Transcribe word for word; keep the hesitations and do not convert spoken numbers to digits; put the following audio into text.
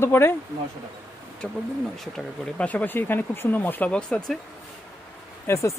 পরে নয়শো টাকা। এটা পড়বে নয়শো টাকা করে। পাশাপাশি এখানে খুব সুন্দর মশলা বক্স আছে এস এস।